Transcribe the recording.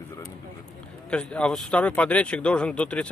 Федеральный бюджет. Скажите, а вот второй подрядчик должен до 30